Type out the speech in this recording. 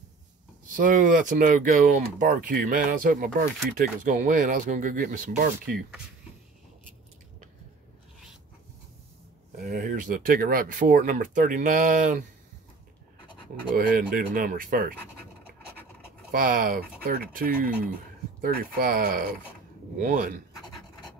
So that's a no-go on my barbecue, man. I was hoping my barbecue ticket was going to win. I was going to go get me some barbecue. Here's the ticket right before it, number 39. We'll go ahead and do the numbers first. 5, 32, 35, 1.